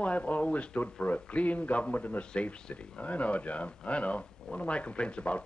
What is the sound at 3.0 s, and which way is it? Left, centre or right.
A man's voice, left.